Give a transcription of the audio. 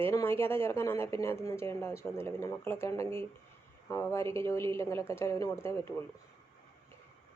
സ്ത്രീധനം വാങ്ങിക്കാത്ത ചെറുക്കനാണെങ്കിൽ പിന്നെ അതൊന്നും ചെയ്യേണ്ട ആവശ്യമൊന്നുമില്ല. പിന്നെ മക്കളൊക്കെ ഉണ്ടെങ്കിൽ ഭാര്യയ്ക്ക് ജോലിയില്ലെങ്കിലൊക്കെ ചിലവിന് കൊടുത്തേ പറ്റുകയുള്ളൂ.